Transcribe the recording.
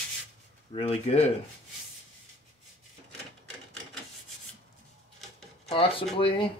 Really good. Possibly.